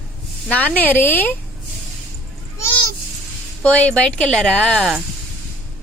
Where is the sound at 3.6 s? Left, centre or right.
Centre.